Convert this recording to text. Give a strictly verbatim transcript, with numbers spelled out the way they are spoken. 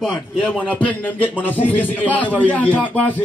Bad. Yeah, man, I peng them get, man, I full face the man never ring game.